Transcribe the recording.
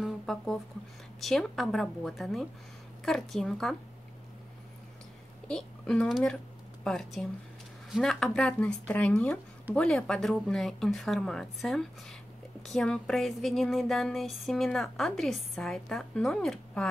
Упаковку, чем обработаны, картинка и номер партии. На обратной стороне более подробная информация, кем произведены данные семена, адрес сайта, номер